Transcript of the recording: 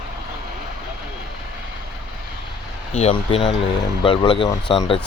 ಈ ಹಂಪಿನಲ್ಲಿ ಬೆಳಗ್ಗೆ ಒಂದು ಸನ್ರೈಸ್.